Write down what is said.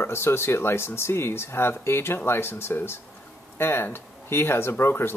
Associate licensees have agent licenses, and he has a broker's